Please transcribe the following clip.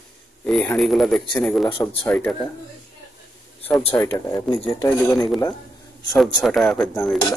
এই হাঁড়িগুলো দেখছেন, এগুলা সব 6 টাকা, সব 6 টাকা। আপনি যেটাই নেবেন এগুলা সব 6 টাকা করে দাম এগুলা।